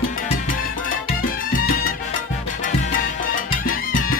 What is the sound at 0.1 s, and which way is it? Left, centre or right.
Music, left.